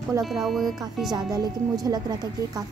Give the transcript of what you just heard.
आपको लग रहा होगा कि काफ़ी ज़्यादा, लेकिन मुझे लग रहा था कि ये काफ़ी।